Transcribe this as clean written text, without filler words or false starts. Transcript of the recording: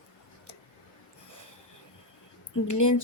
Billions.